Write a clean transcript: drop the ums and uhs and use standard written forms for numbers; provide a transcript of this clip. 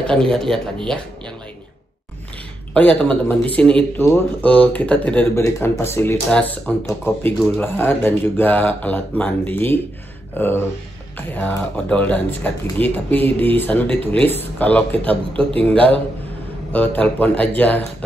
Akan lihat-lihat lagi ya yang lainnya. Oh ya teman-teman, di sini itu kita tidak diberikan fasilitas untuk kopi gula dan juga alat mandi kayak odol dan sikat gigi, tapi di sana ditulis kalau kita butuh tinggal telepon aja.